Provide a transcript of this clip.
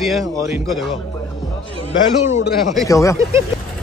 और इनको देखो बैलून उड़ रहे हैं भाई। क्या हो गया?